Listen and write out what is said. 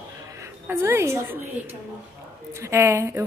Mas é isso. Só do rei também. É, eu